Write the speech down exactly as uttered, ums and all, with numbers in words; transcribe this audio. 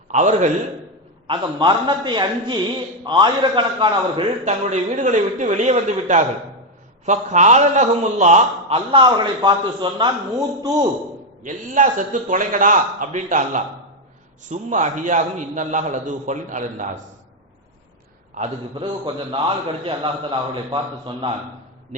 அவர்கள் அந்த மரணத்தை அஞ்சி ஆயிரக்கணக்கானவர்கள் தங்களுடைய வீடுகளை விட்டு வெளியே வந்து விட்டார்கள். ஃபகால லஹுமுல்லாஹ், அல்லாஹ் அவர்களை பார்த்து சொன்னான், மூத்து, எல்லாம் செத்து தொலைங்கடா அப்படின்ட்டு அல்லாஹ். சும்மா அஹியாகும் இன்னல்லாஹ் லது ஃபலின் அலன்னாஸ். அதுக்கு பிறகு கொஞ்ச நாள் கழிச்சு அல்லாஹ் தஆலா அவர்களை பார்த்து சொன்னான்.